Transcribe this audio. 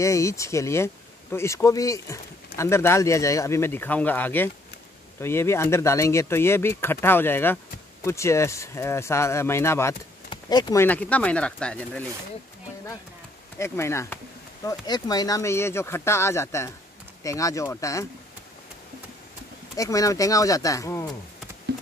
ये ईच के लिए, तो इसको भी अंदर डाल दिया जाएगा। अभी मैं दिखाऊंगा आगे। तो ये भी अंदर डालेंगे तो ये भी खट्टा हो जाएगा कुछ महीना बाद। एक महीना, कितना महीना रखता है जनरली? एक महीना। एक महीना। तो एक महीना में ये जो खट्टा आ जाता है, टेंगा जो होता है, एक महीना में टेंगा हो जाता है।